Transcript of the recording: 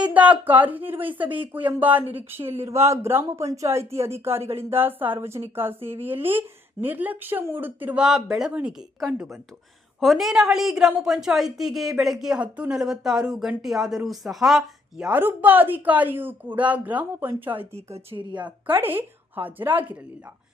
ಕಾರ್ಯನಿರ್ವಹಿಸಬೇಕು ಎಂಬ ನಿರೀಕ್ಷೆಯಲ್ಲಿರುವ ಗ್ರಾಮ ಪಂಚಾಯಿತಿ ಅಧಿಕಾರಿಗಳಿಂದ ಸಾರ್ವಜನಿಕ ಸೇವೆಯಲ್ಲಿ ನಿರ್ಲಕ್ಷ್ಯ ಮೂಡುತ್ತಿರುವ ಬೆಳವಣಿಗೆ ಕಂಡುಬಂತು. ಹೊನ್ನೇನಹಳ್ಳಿ ಗ್ರಾಮ ಪಂಚಾಯಿತಿಗೆ ಬೆಳಗ್ಗೆ 10:46 ಗಂಟೆಯಾದರೂ ಸಹ ಯಾರೊಬ್ಬ ಅಧಿಕಾರಿಯೂ ಕೂಡ ಗ್ರಾಮ ಪಂಚಾಯಿತಿ ಕಚೇರಿಯ ಕಡೆ ಹಾಜರಾಗಿರಲಿಲ್ಲ.